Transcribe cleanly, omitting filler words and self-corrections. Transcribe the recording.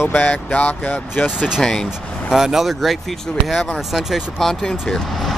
Go back, dock up, just to change. Another great feature that we have on our Sunchaser pontoons here.